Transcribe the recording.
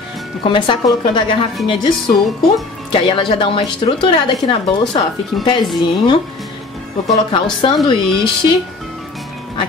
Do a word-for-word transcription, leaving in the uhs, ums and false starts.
Vou começar colocando a garrafinha de suco, que aí ela já dá uma estruturada aqui na bolsa, ó, fica em pezinho. Vou colocar o sanduíche.